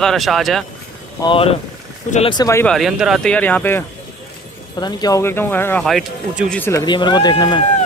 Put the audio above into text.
Rush आज है और कुछ अलग से वाइब आ रही है अंदर आते यार। यहाँ पे पता नहीं क्या हो गया, एकदम हाइट ऊंची ऊंची सी लग रही है मेरे को देखने में।